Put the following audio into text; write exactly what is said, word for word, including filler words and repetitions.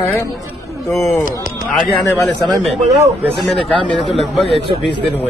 है तो आगे आने वाले समय में, जैसे मैंने कहा, मेरे तो लगभग एक सौ बीस दिन हुए।